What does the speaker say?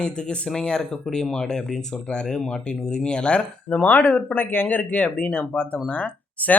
இதுக்கு சினையாக இருக்கக்கூடிய மாடு அப்படின்னு சொல்கிறாரு மாட்டின் உரிமையாளர். இந்த மாடு விற்பனைக்கு எங்கே இருக்குது அப்படின்னு நம்ம பார்த்தோம்னா,